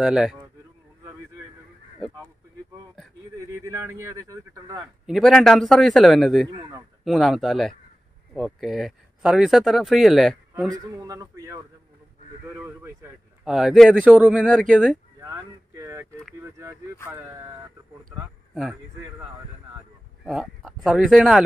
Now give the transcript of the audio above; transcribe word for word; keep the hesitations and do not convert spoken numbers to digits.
അല്ലേ? അപ്പൊ അതൊരു മൂന്ന് സർവീസ് കഴിയുമ്പോൾ ഇപ്പോ ഈ രീതിയിലാണെങ്കിൽ ഏകദേശം അത് കിട്ടേണ്ടതാണ്. ഇനിയിപ്പോൾ രണ്ടാമത്തെ സർവീസ് അല്ലേ വന്നത്? ഇനി മൂന്നാമത്തെ. മൂന്നാമത്തെ അല്ലേ? ഓക്കെ. സർവീസ് എത്ര ഫ്രീ അല്ലേ? സർവീസ് മൂന്നെണ്ണം ഫ്രീ ആ പറഞ്ഞ, മൂന്ന് ഇതുവരെ ഒരു പൈസ ആയിട്ടില്ല. ആ, ഇത് ഏത് ഷോറൂമിൽ നിന്ന് ഇറക്കിയത്? ഞാൻ K P Bajaj പ- തൃപ്പൂണിത്തുറ. സർവീസ് ചെയ്യുന്നത് അവർ തന്നെ ആലുവ. ആ, സർവീസ് ചെയ്യണ.